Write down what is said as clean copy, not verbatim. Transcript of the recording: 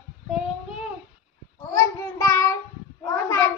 करेंगे।